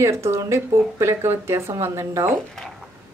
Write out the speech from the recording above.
ചേർത്തതുകൊണ്ട് ഇപ്പോൾ ഉപ്പിലൊക്കെ വ്യത്യാസം വന്നിട്ടുണ്ടാവും.